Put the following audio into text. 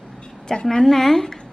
จากนั้นนะ